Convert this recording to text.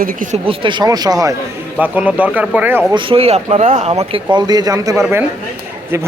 যদি কিছু বুঝতে সমস্যা হয় বা কোনো দরকার পড়ে, অবশ্যই আপনারা আমাকে কল দিয়ে জানতে পারবেন যে।